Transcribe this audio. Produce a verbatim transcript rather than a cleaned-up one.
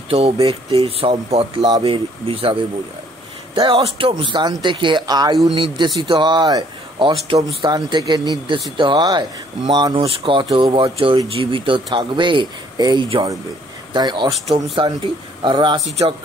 ব্যক্তির সম্পদ লাভের হিসাবে বোঝায়। তাই অষ্টম স্থান থেকে আয়ু নির্দেশিত হয়, অষ্টম স্থান থেকে নির্দেশিত হয় মানুষ কত বছর জীবিত থাকবে এই জন্মে। তাই অষ্টম স্থানটি রাশিচক্র।